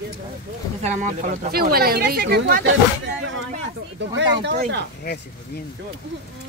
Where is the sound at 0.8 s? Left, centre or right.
Right.